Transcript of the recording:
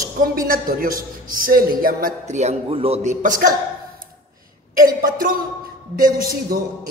Combinatorios se le llama triángulo de Pascal. El patrón deducido.